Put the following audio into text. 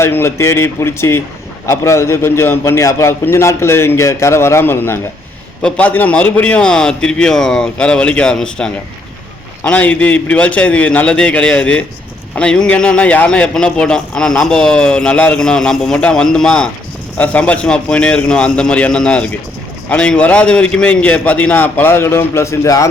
இவங்களை தேடி பிடிச்சி அப்புறம் அது கொஞ்சம் பண்ணி அப்புறம் கொஞ்ச நாட்கள் இங்கே கரை வராமல் இருந்தாங்க. இப்போ பார்த்தீங்கன்னா மறுபடியும் திருப்பியும் கரை வலிக்க ஆரம்பிச்சிட்டாங்க. ஆனால் இது இப்படி வலிச்சா இது நல்லதே கிடையாது. ஆனால் இவங்க என்னென்னா யாருன்னா எப்போனா போட்டோம், ஆனால் நம்ம நல்லா இருக்கணும், நம்ம மட்டும் வந்தோமா அதை சம்பாதிச்சமா போயினே இருக்கணும், அந்த மாதிரி எண்ணம் தான் இருக்குது. ஆனால் இங்கே வராத வரைக்குமே இங்கே பார்த்தீங்கன்னா பலார்கடும் ப்ளஸ் இந்த.